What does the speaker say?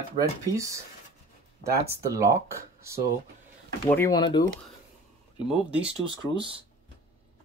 Red piece, that's the lock. So what do you want to do? Remove these two screws.